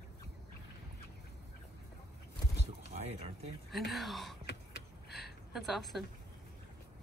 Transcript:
So quiet, aren't they? I know. That's awesome.